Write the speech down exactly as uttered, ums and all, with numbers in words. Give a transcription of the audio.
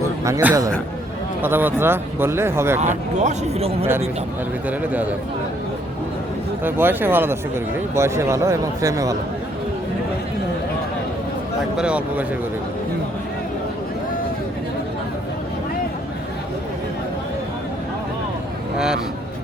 ভাঙে দেওয়া যাবে, কথাবার্তা বললে হবে একটা। দশ এরকম হলে দিতাম। এর এর ভিতরে হলে দেওয়া যাবে। তবে বয়সে ভালো দর্শক গরুগুলি, বয়সে ভালো এবং ফ্রেমে ভালো, একবারে অল্প বয়সের গরুগুলি। আর।